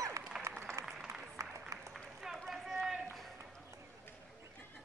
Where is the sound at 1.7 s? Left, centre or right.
Right.